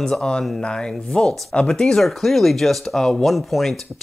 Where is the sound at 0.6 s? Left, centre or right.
Centre.